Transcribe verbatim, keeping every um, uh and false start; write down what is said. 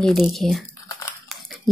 ये देखिए।